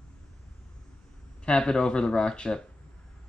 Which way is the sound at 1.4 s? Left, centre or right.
Centre.